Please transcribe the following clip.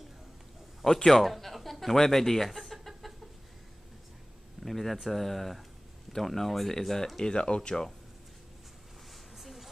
Ocho. Nueve diez. Maybe that's a don't know is a ocho.